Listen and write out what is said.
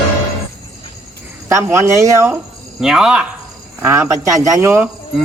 તાર ફોન નહીં લેવો? ન્યાવા. હા, 50,000 નો.